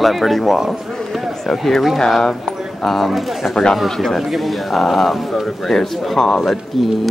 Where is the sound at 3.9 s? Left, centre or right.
Centre.